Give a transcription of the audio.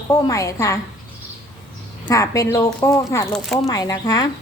โก้ใหม่ค่ะ ค่ะ เป็นโลโก้ค่ะ โลโก้ใหม่นะคะ